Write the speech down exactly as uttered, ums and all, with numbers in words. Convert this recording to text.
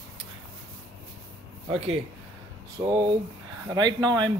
Okay, so right now I'm